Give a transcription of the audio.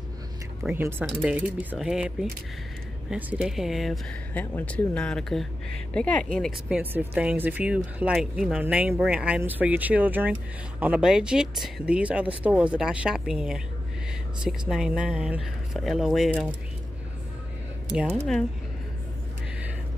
Bring him something back. He'd be so happy. I see they have that one too, Nautica. They got inexpensive things. If you like, you know, name brand items for your children on a budget, these are the stores that I shop in. $6.99 for LOL. Y'all know.